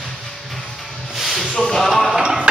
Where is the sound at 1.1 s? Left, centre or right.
Centre.